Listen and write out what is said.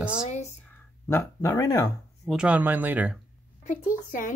Not right now. We'll draw on mine later. Put these in.